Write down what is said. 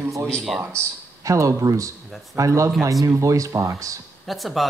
Voice box. Hello, Bruce. I love my new voice box. That's about